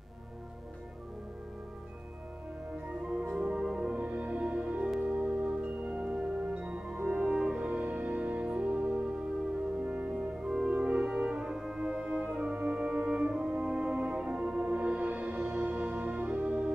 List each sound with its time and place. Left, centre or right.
3.0 s music: centre
10.4 s music: centre